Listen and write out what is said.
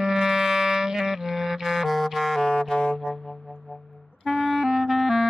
(no speech)